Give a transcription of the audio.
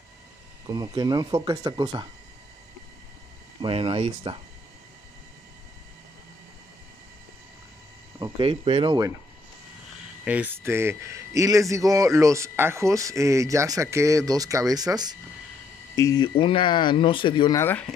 Como que no enfoca esta cosa. Bueno, ahí está. Ok, pero bueno. Y les digo, los ajos, ya saqué dos cabezas y una no se dio nada.